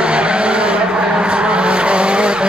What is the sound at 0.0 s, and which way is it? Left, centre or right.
Vehicle, right.